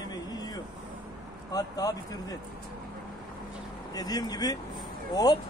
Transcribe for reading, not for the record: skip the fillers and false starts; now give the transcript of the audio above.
Yemeğini yiyor. Hatta bitirdi. Dediğim gibi hop.